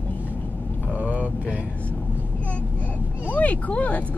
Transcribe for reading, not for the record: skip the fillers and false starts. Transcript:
Okay. Uy, cool. Let's go.